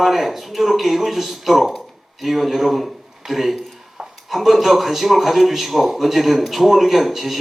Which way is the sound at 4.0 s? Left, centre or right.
Right.